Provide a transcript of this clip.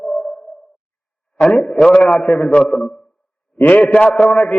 అని ఎవరైనా ఆక్షేపించవచ్చును. ఏ శాస్త్రమునకు